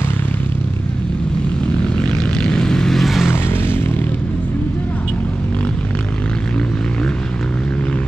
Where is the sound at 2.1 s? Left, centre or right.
Left.